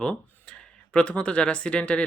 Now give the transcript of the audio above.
প্রথমত যারা সিডেন্টারি।